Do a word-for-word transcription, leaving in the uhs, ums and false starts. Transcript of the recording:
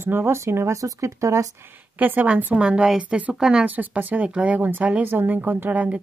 Nuevos y nuevas suscriptoras que se van sumando a este su canal, su espacio de Claudia González, donde encontrarán de